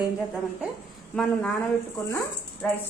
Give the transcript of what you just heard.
ఏం చేద్దామంటే మనం నానబెట్టుకున్న రైస్.